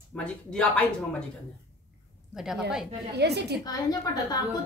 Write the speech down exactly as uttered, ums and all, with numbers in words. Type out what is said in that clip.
Majik diapain sama majikannya? Nggak ada apa-apain. Iya sih di Kayaknya pada takut.